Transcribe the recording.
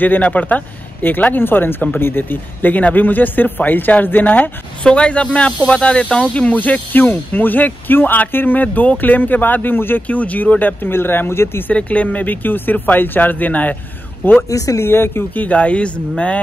देना पड़ता, 1 lakh insurance company देती, लेकिन अभी मुझे सिर्फ फाइल चार्ज देना है। सो गाइज अब मैं आपको बता देता हूं कि मुझे क्यों आखिर में 2 क्लेम के बाद भी मुझे क्यों जीरो डेप्थ मिल रहा है, मुझे तीसरे क्लेम में भी क्यों सिर्फ फाइल चार्ज देना है। वो इसलिए क्योंकि गाइज मैं